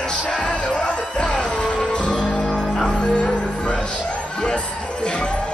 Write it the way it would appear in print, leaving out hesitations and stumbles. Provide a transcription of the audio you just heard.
Shadow of a doubt. I'm living fresh yesterday.